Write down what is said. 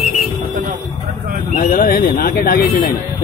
నాకు తెలియదు ఏంది, నాకే డాగేసిండు ఆయన.